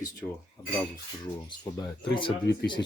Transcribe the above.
Одразу скажу вам, складає 32 тисячі.